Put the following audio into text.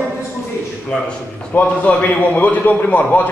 Discuție aici. Planul ședinței. Toată ziua vine omul, eu te domn primar, face.